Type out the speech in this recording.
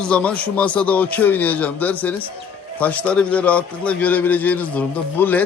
Zaman şu masada okey oynayacağım derseniz taşları bile rahatlıkla görebileceğiniz durumda. Bu led.